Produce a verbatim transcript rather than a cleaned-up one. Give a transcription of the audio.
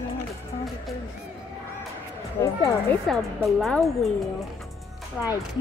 It's a it's a blow wheel. Like.